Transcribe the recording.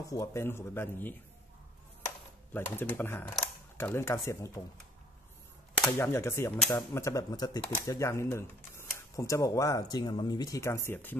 หัวเป็นหัวเป็นแบบนี้ หลายคนจะมีปัญหากับเรื่องการเสียบตรงๆพยายามอยากจะเสียบมันจะแบบมันจะติดยากๆนิดนึง ผมจะบอกว่าจริงอ่ะมันมีวิธีการเสียบที่